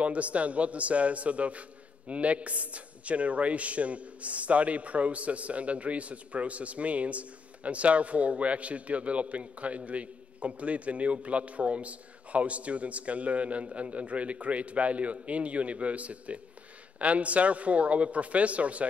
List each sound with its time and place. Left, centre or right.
0.0 s a man's voice: right